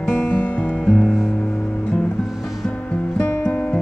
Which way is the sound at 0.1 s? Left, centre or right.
Left.